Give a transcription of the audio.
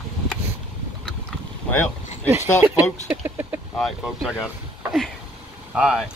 Well, it's stuck, folks. All right, folks, I got it. All right.